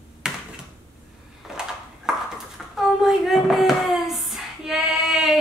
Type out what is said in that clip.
Oh my goodness, yay!